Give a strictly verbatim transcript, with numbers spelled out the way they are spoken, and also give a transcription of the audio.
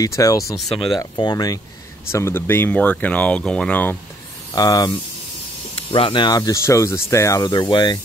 Details on some of that forming, some of the beam work and all going on. Um, right now, I've just chose to stay out of their way.